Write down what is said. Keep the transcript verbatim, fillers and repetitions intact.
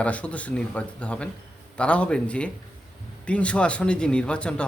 যারা সদস্য নির্বাচিত হবেন তারা হবেন যে তিনশো আসনে যে নির্বাচনটা।